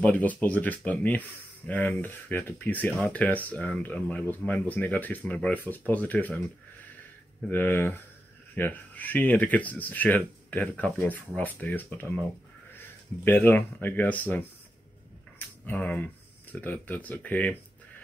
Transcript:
Everybody was positive but me, and we had the PCR test, and mine was negative, my wife was positive, and she and the kids, they had a couple of rough days, but are now better, I guess. So that's okay.